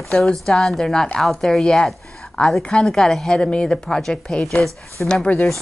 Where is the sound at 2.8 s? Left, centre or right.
Centre.